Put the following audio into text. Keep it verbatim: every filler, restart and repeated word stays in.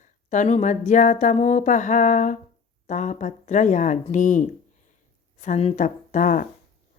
తనుమధ్యతమోపహ తాపత్రయాగ్ని సంతప్త.